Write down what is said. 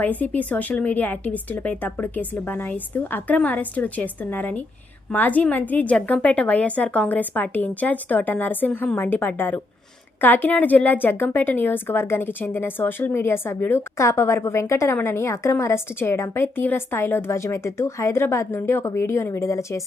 YCP social media యాక్టివిస్టులపై తప్పుడు కేసులు బనాయిస్తూ అక్రమ అరెస్టులు చేస్తున్నారని మాజీ మంత్రి, జగ్గంపేట వైఎస్ఆర్ కాంగ్రెస్ పార్టీ ఇన్ఛార్జ్ తోట నరసింహం మండిపడ్డారు. కాకినాడ జిల్లా జగ్గంపేట నియోజకవర్గానికి చెందిన సోషల్ మీడియా సభ్యుడు కాపవరపు వెంకటరమణని అక్రమ అరెస్టు చేయడంపై తీవ్ర స్థాయిలో ధ్వజమెత్తుతూ హైదరాబాద్ నుండి ఒక వీడియోని విడుదల చేశారు.